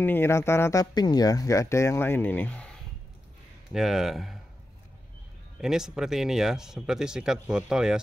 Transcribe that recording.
Ini rata-rata pink ya, nggak ada yang lain ini. Ya, ini seperti ini ya, seperti sikat botol ya.